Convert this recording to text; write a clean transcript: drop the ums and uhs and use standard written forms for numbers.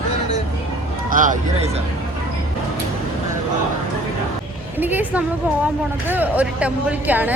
ഇനി കേസ് നമ്മൾ പോകാൻ പോണത് ഒരു ടെമ്പിളിക്കാണ്.